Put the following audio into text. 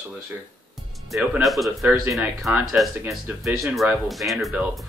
This year. They open up with a Thursday night contest against division rival Vanderbilt.